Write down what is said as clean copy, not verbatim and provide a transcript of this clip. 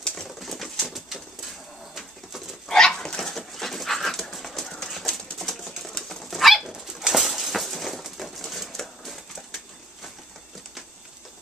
(no speech)